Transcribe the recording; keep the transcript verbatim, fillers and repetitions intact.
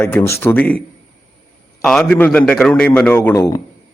സ്തുതി. ആദ്യമുതൽ തന്റെ കരുണയും മനോഗുണവും.